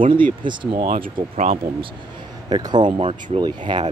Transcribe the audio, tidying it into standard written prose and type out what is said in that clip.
One of the epistemological problems that Karl Marx really had.